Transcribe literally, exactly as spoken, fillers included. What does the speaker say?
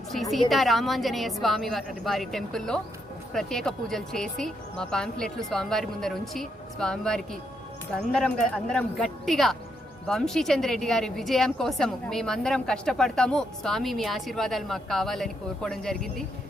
శ్రీ సీతారామాంజనేయ స్వామి వారి- వారి టెంపుల్లో ప్రత్యేక పూజలు చేసి, మా పాంప్లెట్లు స్వామివారి ముందర ఉంచి, స్వామివారికి అందరం అందరం గట్టిగా వంశీచంద్ రెడ్డి గారి విజయం కోసము మేమందరం కష్టపడతాము, స్వామి మీ ఆశీర్వాదాలు మాకు కావాలని కోరుకోవడం జరిగింది.